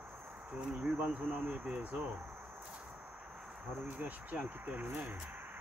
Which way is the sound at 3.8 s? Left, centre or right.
Right.